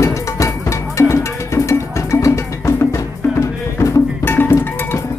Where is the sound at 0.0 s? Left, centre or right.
Left.